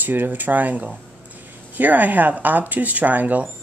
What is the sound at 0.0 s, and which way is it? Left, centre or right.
A woman's voice, right.